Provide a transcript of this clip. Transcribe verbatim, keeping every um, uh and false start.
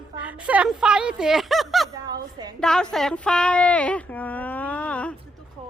แสงไฟสิ ดาวแสง ดาวแสงไฟอ๋อ ทุกคน